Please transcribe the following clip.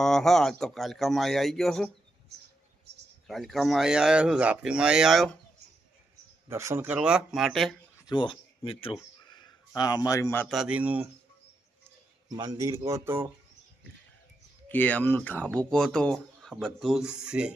હા, તો કાલકામાં આવી ગયો છું. કાલકામાં આવ્યો છું, ઝાપડીમાં આવ્યો દર્શન કરવા માટે. જુઓ મિત્રો, આ અમારી માતાજીનું મંદિર કહો તો કે એમનું ધાબુ કહો તો, આ બધું જ છે.